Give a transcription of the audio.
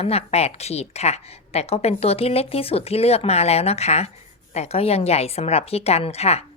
น้ำหนัก 8 ขีดค่ะ แต่ก็เป็นตัวที่เล็กที่สุดที่เลือกมาแล้วนะคะ แต่ก็ยังใหญ่สำหรับพี่กันค่ะ